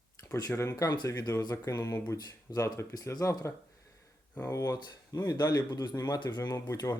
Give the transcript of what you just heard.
По черенкам це відео закину, мабуть, завтра, післязавтра. От. Ну і далі буду знімати вже, мабуть, огляд.